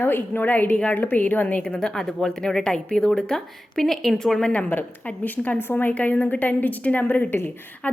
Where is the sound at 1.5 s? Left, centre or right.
Centre.